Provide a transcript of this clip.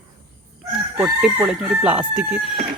പൊട്ടിപ്പൊളിഞ്ഞൊരു plastic.